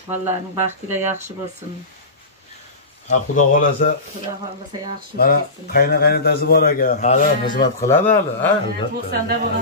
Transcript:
Bolalarning baxtiga yaxshi bo'lsin. Ha, xudo xohlasa. Xudo xohlasa yaxshi Mana bo'lsin. Qaynotasi bor ekan, hali xizmat qiladi hali, ha? 90da bo'lgan.